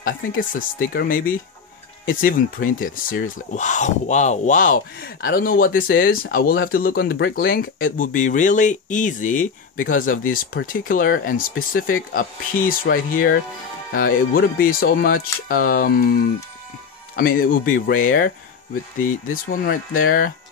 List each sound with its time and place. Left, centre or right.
0.5 s speech: left